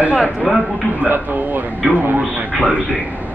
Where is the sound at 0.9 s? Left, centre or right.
Right.